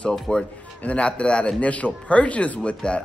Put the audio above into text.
So forth. And then after that initial purchase with that